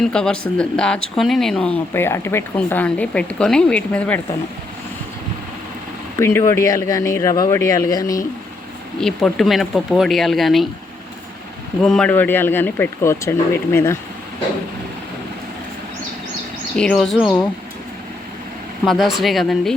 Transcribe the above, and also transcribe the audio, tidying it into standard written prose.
Covers దాచుకొని నేను అట్టి పెట్టుకుంటాను అండి. పెట్టుకొని వీటి మీద పెడతాను. పిండి వడియాలు కానీ, రవ్వ వడియాలు కానీ, ఈ పొట్టు మినపప్పు వడియాలు కానీ, గుమ్మడి వడియాలు కానీ పెట్టుకోవచ్చండి వీటి మీద. ఈరోజు మదర్స్ డే కదండి.